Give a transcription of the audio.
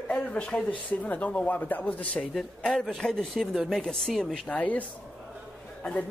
Erev Rosh Chodesh Sivan, I don't know why, but that was the Seder. Erev Rosh Chodesh Sivan, they would make a Siyum Mishnayis, and they'd